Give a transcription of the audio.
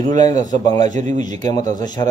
Zero line asé, Bangladecor refugee camp ot asé, sára.